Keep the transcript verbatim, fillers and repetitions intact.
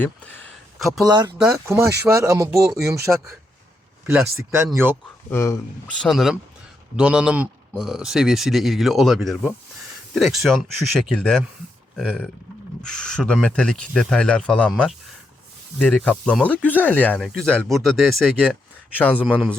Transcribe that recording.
Kapılarda kumaş var ama bu yumuşak plastikten yok. Ee, sanırım donanım e, seviyesiyle ilgili olabilir bu. Direksiyon şu şekilde. Ee, şurada metalik detaylar falan var. Deri kaplamalı. Güzel yani. Güzel. Burada D S G şanzımanımız.